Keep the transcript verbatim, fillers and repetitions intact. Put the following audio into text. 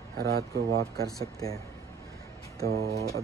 रात को वॉक कर सकते हैं। तो।